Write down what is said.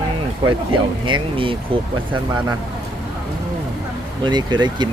ก๋วยเตี๋ยวแห้งมีคุกว่าซั่นมานะ โอ้ มื้อนี้คือได้กิน